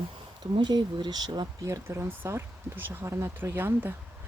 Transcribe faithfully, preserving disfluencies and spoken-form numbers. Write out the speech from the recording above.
Тому я й вирішила П'єр де Ронсар, дуже гарна троянда.